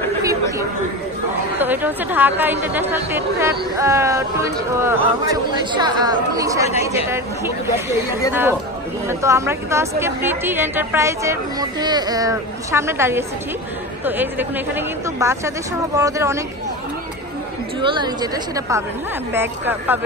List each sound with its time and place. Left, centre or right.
0.2 s chatter: centre
1.6 s a woman's voice: centre
17.7 s a woman's voice: centre